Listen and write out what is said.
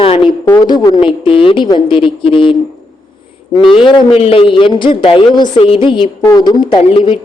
நான் இப்போது உன்னை தேடி வந்திருக்கிறேன். நேரமில்லை என்று தயவு செய்து இப்போதும் தள்ளிவிட்டு.